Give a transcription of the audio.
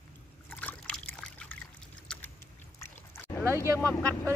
ឥឡូវយើងមកបង្កាត់ភ្លើង។